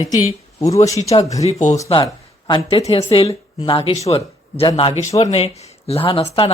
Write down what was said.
ती उर्वशीच्या घरी पोहोचणार आणि तेथे असेल नागेश्वर, ज्या नागेश्वरने लहान असताना.